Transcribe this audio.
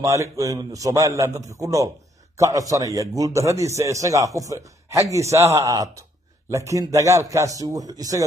Somaliland dadka ku nool ka codsanaya. Guuldarradiisa isagaa xaggiisa ha ahaato, laakiin dagaalkaasi wuxuu isaga.